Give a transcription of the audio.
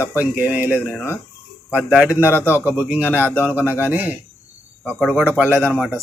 తప్ప ఇంకేం వేయలేదు నేను. 10 దాటిన తర్వాత ఒక బుకింగ్ అని వేద్దాం అనుకున్నా కానీ ఒక్కడు కూడా పడలేదనమాట.